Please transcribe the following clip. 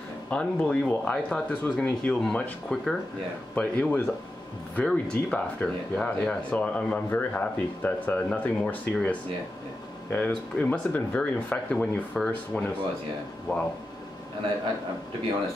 Unbelievable. I thought this was going to heal much quicker, but it was very deep after. Yeah. So I'm very happy that nothing more serious. Yeah, it must have been very infected when you first, when it was, yeah. Wow. And I to be honest,